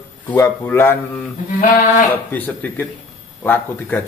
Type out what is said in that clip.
2 bulan lebih sedikit laku 3